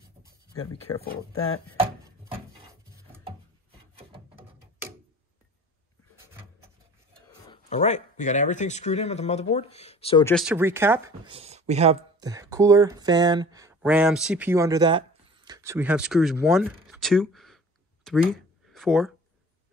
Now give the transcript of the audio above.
Gotta be careful with that. All right, we got everything screwed in with the motherboard. So just to recap, we have the cooler, fan, RAM, CPU under that. So we have screws 1, 2, 3, 4,